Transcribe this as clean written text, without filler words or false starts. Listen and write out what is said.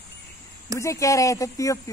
मुझे कह रहे थे पियो पियो।